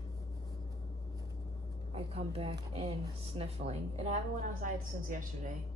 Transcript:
I come back in sniffling, and I haven't went outside since yesterday.